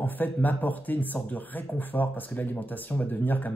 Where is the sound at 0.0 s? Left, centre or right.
Left.